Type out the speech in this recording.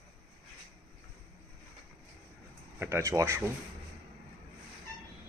Attach washroom.